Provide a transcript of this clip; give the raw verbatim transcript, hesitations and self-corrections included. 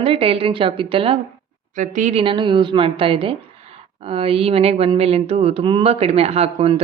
ಅಂದರೆ tailoring shop ಇತ್ತಲ್ಲ, ಪ್ರತಿದಿನವೂ ಯೂಸ್ ಮಾಡ್ತಾಯಿದ್ದೆ. ಈ ಮನೆಗೆ ಬಂದಮೇಲಂತೂ ತುಂಬ ಕಡಿಮೆ ಹಾಕುವಂಥದ್ದು.